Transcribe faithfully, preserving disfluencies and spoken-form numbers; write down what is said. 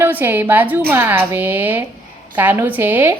છે એ બાજુમાં આવે, કાનો છે.